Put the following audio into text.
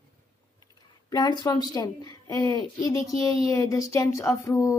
Plants from stem, ये देखिए, ये the stems of